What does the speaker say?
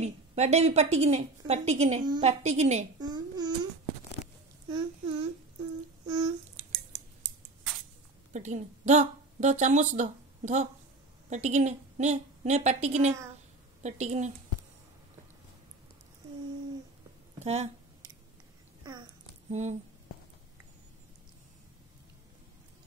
ବାଡ଼େଇବି, ପାଟିକି ନେ, ପାଟିକି ନେ, ପାଟିକି ନେ। ପାଟିକି ନେ, ଧ ଧ, ଚାମଚ ଧ ଧ, ପାଟିକି ନେ, ନେ ନେ, ପାଟିକି ନେ, ପାଟିକି ନେ, ଖା। ହୁଁ।